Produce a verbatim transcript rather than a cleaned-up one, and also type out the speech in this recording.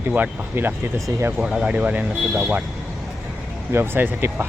वाट पाहावी लागते, तसे ह्या घोडागाडीवाल्यांना सुद्धा वाट व्यवसायासाठी पाहा.